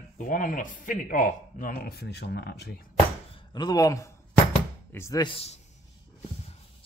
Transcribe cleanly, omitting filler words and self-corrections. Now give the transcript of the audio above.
The one I'm going to finish, oh, no, I'm not going to finish on that actually. Another one is this.